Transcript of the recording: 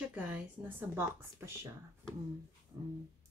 Guys, nasa box pa siya.